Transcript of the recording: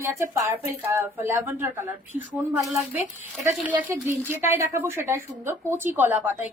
যাচ্ছে purple lavender colour, ভীষণ ভালো লাগবে। এটা চলে যাচ্ছে গ্রিন, যেটাই দেখাবো সেটাই সুন্দর, কচি কলা পাতা।